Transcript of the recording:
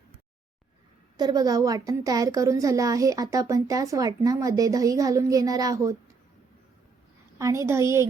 तर बघा, वाटण तयार करून झालं आहे. आता आपण त्याच वाटणामध्ये दही घालून घेणार आहोत आणि दही.